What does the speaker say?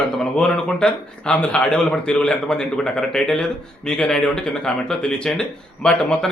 అంత మన ఓన్ అనుకుంటారు. అందులో ఆడేవాళ్ళు మన తెలుగులో ఎంతమంది ఎంటుకుంటారు కరెక్ట్ ఐడియా లేదు. మీకైనా ఐడియా ఉంటే కింద కామెంట్లో తెలియచేయండి. బట్ మొత్తానికి.